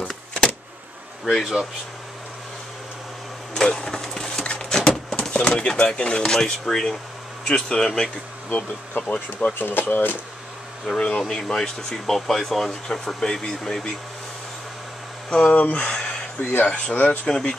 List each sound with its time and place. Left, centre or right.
1.2 s speech: centre
3.5 s a sound: centre
5.2 s speech: centre
9.0 s speech: left
9.6 s speech: left
10.9 s speech: left
11.2 s speech: centre
15.4 s speech: left
16.3 s speech: left
17.3 s speech: centre